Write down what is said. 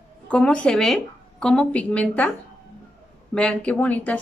Cómo se ve, cómo pigmenta. Vean qué bonita.